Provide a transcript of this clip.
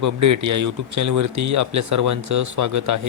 Update या YouTube चॅनलवरती आपल्या सर्वांचं स्वागत आहे.